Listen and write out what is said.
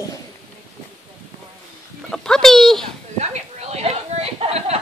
A puppy! I'm getting really hungry.